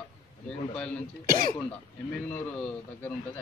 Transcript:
1000 రూపాయల నుంచి ఐకొండ ఎమ్మిగనూరు దగ్గర ఉంటుంది.